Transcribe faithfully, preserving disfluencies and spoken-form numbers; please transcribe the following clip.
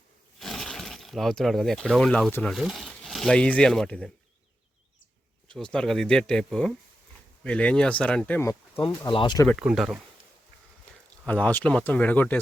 లాగుతున్నాడు కదా, ఎక్కడో ఉండి లాగుతున్నాడు. ఇలా ఈజీ అనమాట ఇది. చూస్తున్నారు కదా, ఇదే టేపు. వీళ్ళు ఏం చేస్తారంటే మొత్తం ఆ లాస్ట్లో పెట్టుకుంటారు. ఆ లాస్ట్లో మొత్తం విడగొట్టేసి.